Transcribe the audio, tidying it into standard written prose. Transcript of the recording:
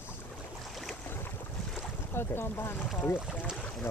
Oh, it's going behind the clouds, Dad.